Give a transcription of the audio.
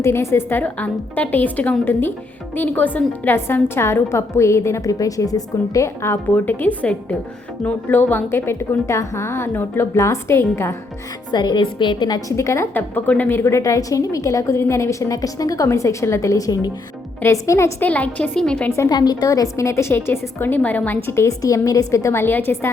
తినేసేస్తారు, అంత టేస్ట్గా ఉంటుంది. దీనికోసం రసం, చారు, పప్పు ఏదైనా ప్రిపేర్ చేసేసుకుంటే ఆ పూటకి సెట్. నోట్లో వంకాయ పెట్టుకుంటా నోట్లో బ్లాస్టే ఇంకా. సరే, రెసిపీ అయితే నచ్చింది కదా, తప్పకుండా మీరు కూడా ట్రై చేయండి. మీకు ఎలా కుదిరింది అనే విషయం నాకు ఖచ్చితంగా కామెంట్ సెక్షన్లో తెలియచేయండి. రెసిపీ నచ్చితే లైక్ చేసి మీ ఫ్రెండ్స్ అండ్ ఫ్యామిలీతో రెసిపీని అయితే షేర్ చేసేసుకోండి. మరో మంచి టేస్టీ ఎమ్మీ రెసిపీతో మళ్ళీ వచ్చేస్తా.